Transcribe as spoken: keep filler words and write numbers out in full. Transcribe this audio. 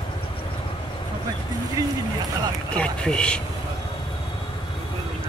Catfish.